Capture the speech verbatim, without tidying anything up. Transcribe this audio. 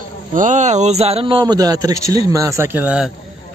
Ha, o'zlari nomida tirikchilik emas akalar.